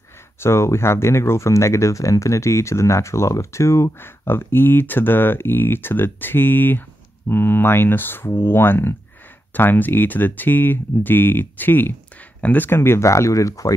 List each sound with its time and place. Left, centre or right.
0.4 s speech: left